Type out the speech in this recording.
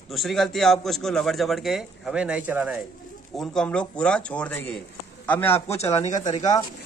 दूसरी गलती, आपको इसको लबड़ जबड़ के हमें नहीं चलाना है, उनको हम लोग पूरा छोड़ देंगे। अब मैं आपको चलाने का तरीका।